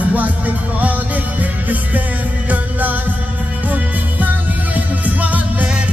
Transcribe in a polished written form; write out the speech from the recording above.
What they call it when you spend your life putting money in his wallet.